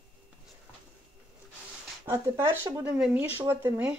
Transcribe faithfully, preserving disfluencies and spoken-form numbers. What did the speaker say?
А тепер ще будемо вимішувати ми.